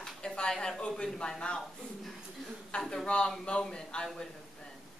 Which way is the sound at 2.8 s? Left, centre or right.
Centre.